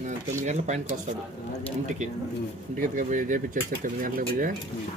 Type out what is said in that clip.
9 గంటల పైనకి వస్తాడు ఇంటికి. ఇంటికి పోయి చేపించేస్తే 9 గంటలకు పోయి.